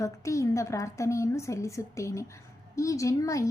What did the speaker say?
ಭಕ್ತಿಯಿಂದ ಪ್ರಾರ್ಥನೆಯನ್ನು ಸಲ್ಲಿಸುತ್ತೇನೆ. ಈ ಜನ್ಮ.